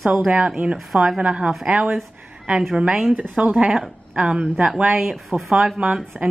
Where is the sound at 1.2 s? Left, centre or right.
Right.